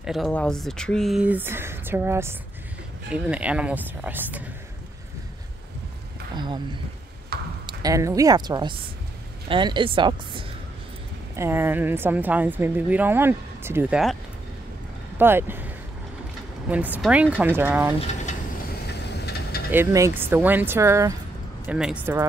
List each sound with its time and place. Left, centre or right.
0.0 s speech: centre
6.3 s speech: centre
7.3 s ping: right
7.6 s speech: centre
11.3 s speech: centre
15.1 s speech: centre
19.0 s vehicle: left
19.7 s speech: centre